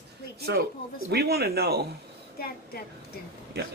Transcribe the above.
Wait, did you pull this one? We want to know. Dad, Dad, Dad. Yeah.